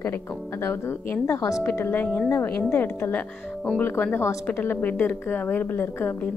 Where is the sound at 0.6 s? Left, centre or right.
Left.